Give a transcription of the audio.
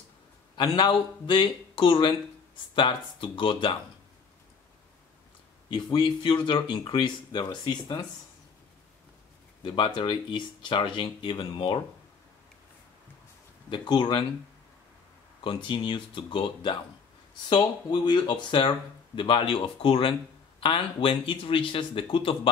And now the current starts to go down. If we further increase the resistance, the battery is charging even more. The current continues to go down. So we will observe the value of current, and when it reaches the cutoff